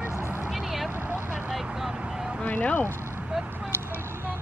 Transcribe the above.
Skinny, I put both my legs on him now. I know. That's why they do not.